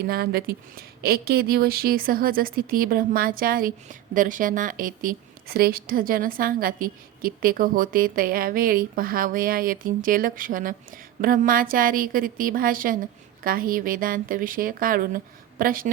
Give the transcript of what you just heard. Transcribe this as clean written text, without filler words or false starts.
नांदती. एके दिवशी सहज स्थिती ब्रह्मचारी दर्शना येती. श्रेष्ठ जन सांगाती. कित्येक होते तयावेळी पहावया यतींचे लक्षण. ब्रह्मचारी करीती भाषण काही वेदांत विषय काढून. प्रश्न.